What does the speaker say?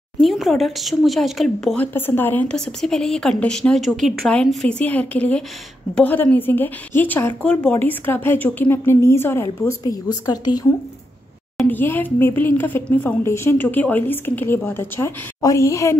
New products जो मुझे आजकल बहुत पसंद आ रहे हैं, तो सबसे पहले ये कंडीशनर जो कि dry and frizzy hair के लिए बहुत अमेजिंग है। ये charcoal body scrub है जो कि मैं अपने नीज और एल्बोज पे यूज़ करती हूँ। एंड ये है मेबेलिन का फिट मी फाउंडेशन जो कि ऑयली स्किन के लिए बहुत अच्छा है। और ये है